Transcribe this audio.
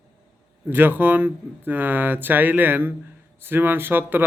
যখন চাইলেন শ্রীমান সত্য।